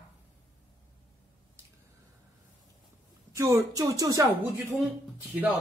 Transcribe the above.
就像吴鞠通提到。